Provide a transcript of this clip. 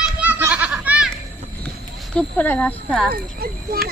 চুপ করে ঘাস খা।